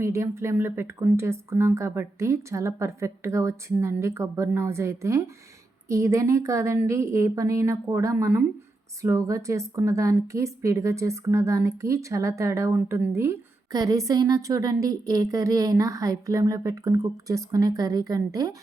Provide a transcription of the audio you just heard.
Medium ఫ్లేమ్లో పెట్టుకుని చేసుకున్నాం కాబట్టి చాలా పర్ఫెక్ట్గా వచ్చిందండి కొబ్బరి నౌజ్ అయితే. ఇదనే కాదండి, ఏ పనైనా కూడా మనం స్లోగా చేసుకున్న దానికి స్పీడ్గా చేసుకున్న దానికి చాలా తేడా ఉంటుంది. కర్రీస్ అయినా చూడండి, ఏ కర్రీ అయినా హై ఫ్లేమ్లో పెట్టుకుని కుక్ చేసుకునే కర్రీ కంటే.